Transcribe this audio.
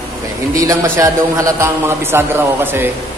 Okay, hindi lang masyadong halata ang mga bisagra ko kasi.